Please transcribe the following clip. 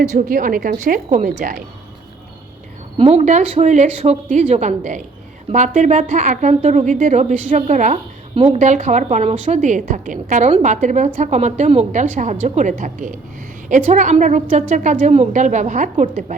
ঝুঁকি অনেকাংশে কমে যায়। মুগ ডাল শরীরের শক্তি যোগান দেয়। বাতের ব্যথা আক্রান্ত রোগীদেরও বিশেষজ্ঞরা মুগ ডাল খাওয়ার পরামর্শ দিয়ে থাকেন, কারণ বাতের ব্যথা কমাতেও মুগ ডাল সাহায্য করে থাকে। এছাড়া আমরা রূপচর্চার কাজেও মুগ ডাল ব্যবহার করতে পারি।